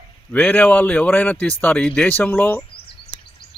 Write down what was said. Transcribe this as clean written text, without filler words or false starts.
వేరే వాళ్ళు ఎవరైనా తీస్తారు. ఈ దేశంలో.